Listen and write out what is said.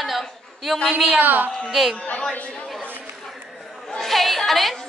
Ano? Yung mimiya mo. Game. Hey, ano yun?